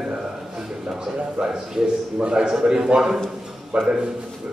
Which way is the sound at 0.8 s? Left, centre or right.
Right.